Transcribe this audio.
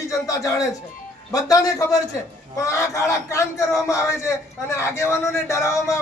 જનતા જાણે છે, બધાને ખબર છે, પણ આ કાળા કાન કરવામાં આવે છે અને આગેવાનોને ડરાવવામાં.